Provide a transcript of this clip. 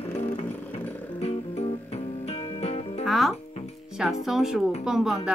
好，小松鼠蹦蹦的。